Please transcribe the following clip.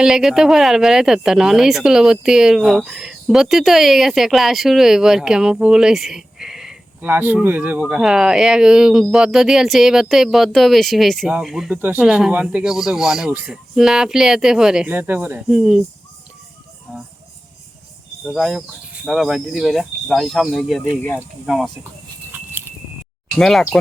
লেগে তো পরে আর বেড়াইতে পারতো না, অনেক স্কুলে ভর্তি হইব, ভর্তি তো হয়ে গেছে, ক্লাস শুরু হইব আর কি, আমার ভুল হয়েছে। ক্লাস শুরু হয়ে যাবো গা। হ্যাঁ, এক বদ্ধ দিয়েছে, এবার তো এই বদ্ধ বেশি হয়েছে। হ্যাঁ, গুড্ডু তো শিশু 1 থেকে বোধহয় 1-এ উঠছে। না, প্লেতে পরে। প্লেতে পরে। হুম। হ্যাঁ। তো যাই হোক দাদা ভাই দিদি ভাইরা, যাই সামনে গিয়ে দেখি আর কি কাম আছে। মেলা।